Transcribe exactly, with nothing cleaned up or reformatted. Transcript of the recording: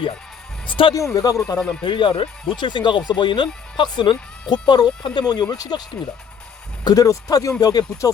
스타디움 외곽으로 달아난 벨리알을 놓칠 생각 없어 보이는 팍스는 곧바로 판데모니움을 추격시킵니다. 그대로 스타디움 벽에 붙여.